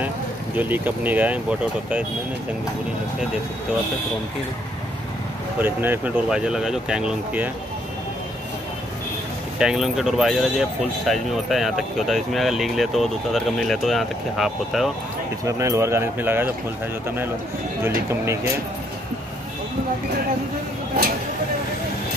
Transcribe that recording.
जो ली कंपनी का है, इम्पोर्ट आउट होता है। इसमें ना जंग बिल्कुल नहीं लगता है, देख सकते हो आप क्रोम की। और इसमें डोर वाइजर लगा है जो कैंगलोंग की है। कैंगलोंग के डोर वाइजर है जो फुल साइज में होता है, यहाँ तक की होता है। इसमें अगर लीग लेते हो दूसरा अदर कंपनी लेते हो यहाँ तक कि हाफ होता है वो। इसमें अपने लोअर गार्निश में लगा है जो फुल साइज होता है जो लीग कंपनी के।